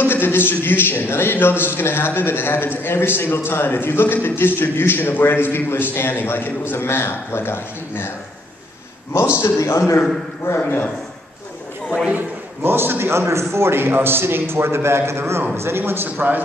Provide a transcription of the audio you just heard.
Look at the distribution, and I didn't know this was going to happen, but it happens every single time. If you look at the distribution of where these people are standing, like if it was a map, like a heat map, most of the under, where are we now? 40? Most of the under 40 are sitting toward the back of the room. Is anyone surprised?